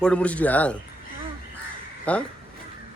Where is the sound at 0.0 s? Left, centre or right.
Centre.